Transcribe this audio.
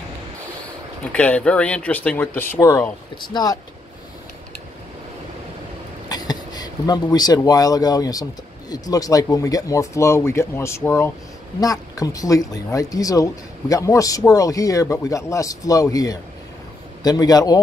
Okay, very interesting with the swirl. It's not... Remember we said a while ago, you know, it looks like when we get more flow, we get more swirl. Not completely, right? These are, we got more swirl here, but we got less flow here. Then we got all